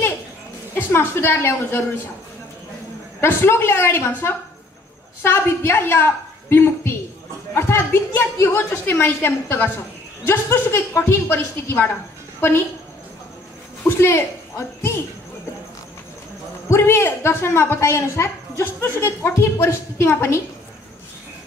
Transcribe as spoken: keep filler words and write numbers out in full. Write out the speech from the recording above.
यसमा सुधार ल्याउनु जरुरी छ। र श्लोकले अगाडि भन्छ, सा विद्या या विमुक्ति, अर्थात् विद्या के हो जसले मानिसलाई मुक्त गर्छ, जस्तो सुकै कठिन परिस्थितिबाट पनि उसले ती पूर्वीय दर्शनमा बताएअनुसार जस्तो सुकै कठिन परिस्थितिमा पनि।